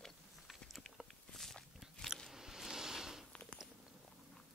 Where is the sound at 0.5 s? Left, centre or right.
Centre.